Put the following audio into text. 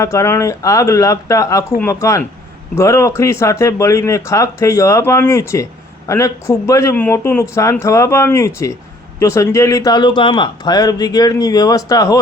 કારણે આગ લાગતા આખું મકાન ઘરવખરી સાથે બળીને ખાખ થઈ જવા પામ્યું છે અને ખૂબ જ મોટું નુકસાન થવા પામ્યું છે. જો સંજેલી તાલુકામાં ફાયર બ્રિગેડની વ્યવસ્થા હોત.